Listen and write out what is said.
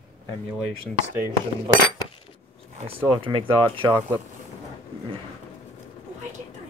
Emulation station, but I still have to make the hot chocolate. Why can't I?